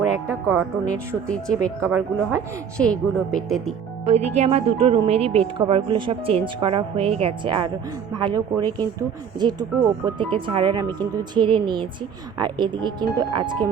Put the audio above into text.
একটা কটনের সুতির যে বেড কভারগুলো হয় সেইগুলো পেতে দিই। ওইদিকে আমার দুটো রুমেরই বেড কভারগুলো সব চেঞ্জ করা হয়ে গেছে। আর ভালো করে কিন্তু যেটুকু ওপর থেকে ঝাড়ার আমি কিন্তু ঝেড়ে নিয়েছি। আর এদিকে কিন্তু আজকে।